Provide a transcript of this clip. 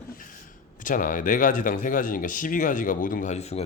그렇잖아. 네 가지당 세 가지니까 12가지가 모든 가지수가.